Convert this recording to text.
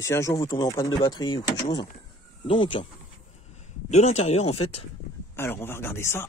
Si un jour vous tombez en panne de batterie ou quelque chose. Donc, de l'intérieur, en fait, alors on va regarder ça.